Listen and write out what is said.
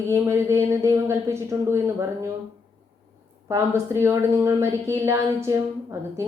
അരുതേ എന്ന് ദൈവം കൽപ്പിച്ചിട്ടുണ്ടു എന്ന് പറഞ്ഞു. പാമ്പ് സ്ത്രീയോട്, നിങ്ങൾ മരിക്കയില്ല നിശ്ചയം. അത്.